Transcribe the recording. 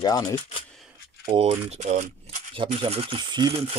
Gar nicht. Und ich habe mich dann wirklich viel informiert.